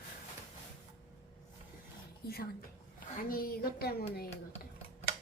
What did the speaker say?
이상한데. 아니, 이것 때문에, 이것 때문에.